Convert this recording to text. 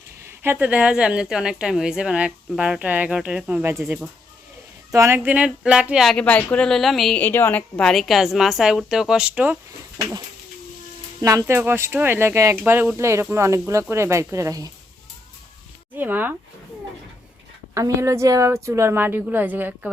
হ্যাঁ, তো দেখা যায় এমনিতে অনেক টাইম হয়ে যাবে না, 12টা 11টা এরকম বাজে যাবো। তো অনেক দিনের লাকড়ি আগে বাইর করে লইলাম। এইটা অনেক ভারী কাজ, মাছায় উঠতেও কষ্ট, নামতেও কষ্ট। এলাকায় একবারে উঠলে এরকম অনেকগুলো করে বাইর করে রাখি। জি মা, আমি হলো যে চুলার মাটিগুলো যে।